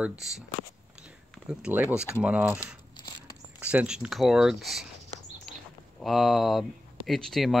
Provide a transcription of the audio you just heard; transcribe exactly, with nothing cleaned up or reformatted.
Look, the label's coming off. Extension cords, uh, H D M I.